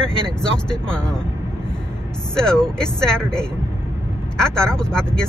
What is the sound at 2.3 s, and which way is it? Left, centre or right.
Speech, centre.